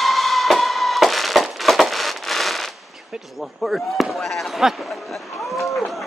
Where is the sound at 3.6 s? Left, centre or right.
Centre.